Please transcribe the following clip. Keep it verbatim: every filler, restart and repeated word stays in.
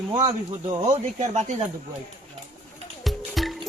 মহা বিপদ হো দেখার বাতি যা দুবাই।